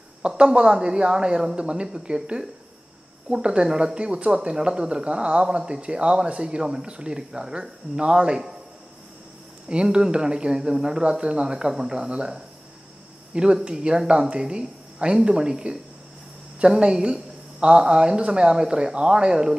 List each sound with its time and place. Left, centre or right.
0.4 s speech: centre
9.7 s speech: centre